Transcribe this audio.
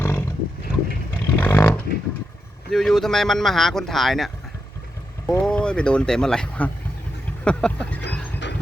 อยู่ๆทำไมมันมาหาคนถ่ายเนี่ย โอ้ย ไปโดนเต็มอะไรวะ